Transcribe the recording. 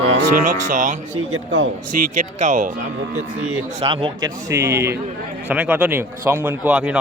062 479 479 3674 3674 สมัยก่อนต้นนี้20,000กว่าพี่น้อง